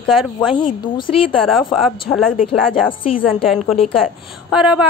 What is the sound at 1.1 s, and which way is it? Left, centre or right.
Speech, left.